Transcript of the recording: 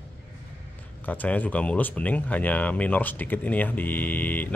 Kacanya juga mulus bening, hanya minor sedikit ini ya di.